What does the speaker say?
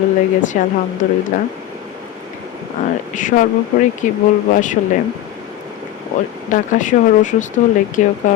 লেগেছে আলহামদুলিল্লাহ। আর সর্বোপরি কি বলবো, আসলে ঢাকা শহর অসুস্থ হলে কেউ।